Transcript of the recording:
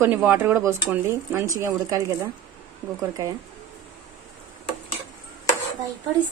కొన్ని వాటర్ కూడా పోసుకోండి, మంచిగా ఉడకాలి కదా గోకరకాయ.